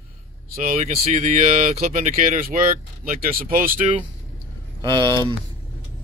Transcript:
So we can see the clip indicators work like they're supposed to.